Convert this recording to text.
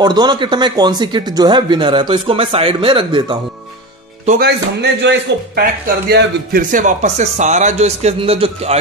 और दोनों किट में कौन सी किट जो है विनर है। तो इसको मैं साइड में रख देता हूं। तो गाइज हमने जो है इसको पैक कर दिया है फिर से वापस से, सारा जो इसके अंदर जो